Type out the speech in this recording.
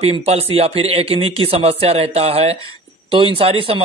pimples या फिर acne की समस्या रहता है, तो इन सारी